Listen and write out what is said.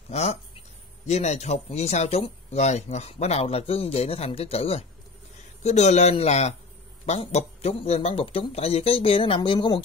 Đó, viên này hụt, viên sau trúng rồi, bắt đầu là cứ như vậy nó thành cái cử rồi. Cứ đưa lên là bắn bụp chúng, lên bắn bụp chúng, tại vì cái bia nó nằm im có một.